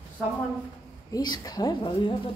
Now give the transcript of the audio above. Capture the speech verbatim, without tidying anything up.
Someone. He's clever, whoever.